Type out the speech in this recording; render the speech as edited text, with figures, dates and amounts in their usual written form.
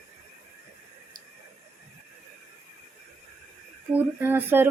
पूर्ण सर्व.